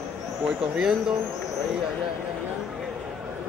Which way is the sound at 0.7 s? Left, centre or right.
Centre.